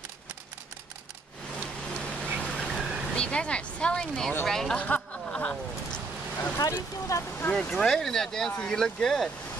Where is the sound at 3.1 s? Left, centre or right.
Centre.